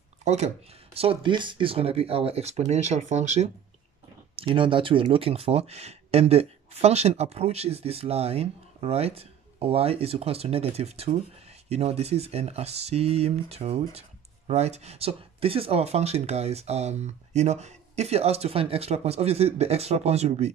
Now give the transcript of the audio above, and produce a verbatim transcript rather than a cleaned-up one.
Okay, so this is gonna be our exponential function, you know, that we are looking for, and the function approaches this line, right? Y is equals to negative two. You know, this is an asymptote, right? So this is our function, guys. Um, you know, if you're asked to find extra points, obviously the extra points will be